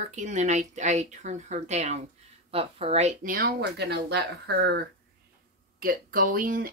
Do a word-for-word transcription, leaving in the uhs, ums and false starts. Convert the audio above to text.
Working, then I, I turn her down. But for right now, we're gonna let her get going.